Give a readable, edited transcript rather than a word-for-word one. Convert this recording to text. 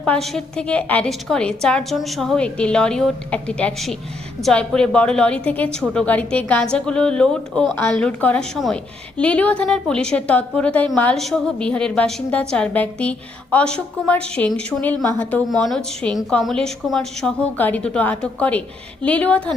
পাশের থেকে অ্যারেস্ট করে চারজন সহ একটি লরি ও একটি ট্যাক্সি। জয়পুরে বড় লরি থেকে ছোট গাড়িতে গাঁজাগুলো লোড ও আনলোড করার সময় লিলুয়া থানার পুলিশের তৎপরতায় মালসহ বিহারের বাসিন্দা চার ব্যক্তি অশোক কুমার সিং, সুনীল মাহাতো, মনোজ সিং, কমলেশ কুমার সহ গাড়ি দুটো আটক করে লিলুয়া থানা।